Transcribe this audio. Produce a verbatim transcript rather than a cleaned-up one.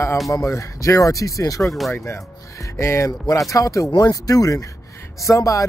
I'm, I'm a J R T C instructor right now. And when I talked to one student, somebody